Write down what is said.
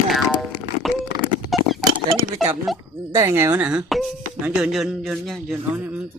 แต่นี่ไปจับมันได้ยังไงวะเนี่ยฮะ ยืน ยืน ยืนเนี่ย ยืน เอาเนี่ย มัน